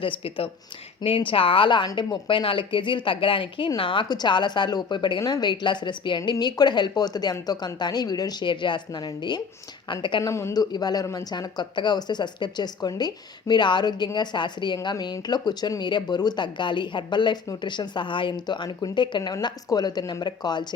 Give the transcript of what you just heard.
రెసిపీతో. నేను చాలా అంటే 34 కేజీలు తగ్గడానికి నాకు చాలాసార్లు ఉపయోగపడిన weight loss recipe అండి. మీకు కూడా హెల్ప్ అవుతుంది ఎంతో కొంత అని ఈ వీడియోని షేర్ చేస్తున్నానండి. అంతకన్నా ముందు ఇవాళ మన ఛానల్ కొత్తగా వస్తే సబ్స్క్రైబ్ చేసుకోండి. మీరు ఆరోగ్యంగా శాస్త్రీయంగా మీ ఇంట్లో కూర్చొని మీరే బరువు తగ్గాలి herbal life nutrition సహాయంతో అనుకుంటే ఇక్కడ ఉన్న స్క్రోల్ అవుతున్న నెంబర్కి కాల్ చేయండి.